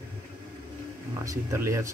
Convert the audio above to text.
Masih terlihat.